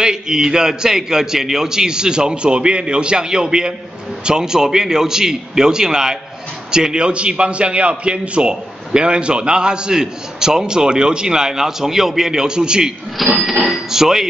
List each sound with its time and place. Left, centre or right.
0.0 s a man's voice: centre
13.4 s a man's voice: centre